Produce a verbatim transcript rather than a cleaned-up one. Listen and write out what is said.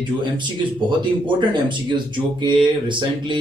जो एमसीक्यूज, बहुत ही important MCQs जो कि रिसेंटली।